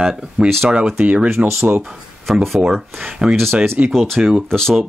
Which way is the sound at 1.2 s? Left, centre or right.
Right.